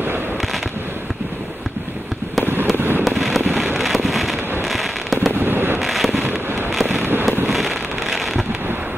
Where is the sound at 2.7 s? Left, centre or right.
Right.